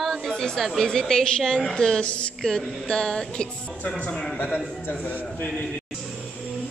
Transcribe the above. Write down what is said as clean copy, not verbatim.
This is a visitation to Scooter Kids. 对对对。